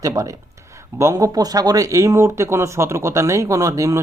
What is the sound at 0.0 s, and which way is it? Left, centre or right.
Speech, right.